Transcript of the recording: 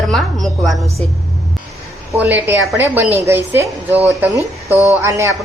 મૂકવાનું છે. પોલેટી આપણે બની ગઈ છે, જોવો તમે. તો આને આપણે.